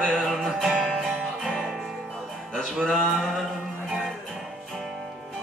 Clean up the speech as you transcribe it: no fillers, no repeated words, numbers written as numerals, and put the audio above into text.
That's what I'm.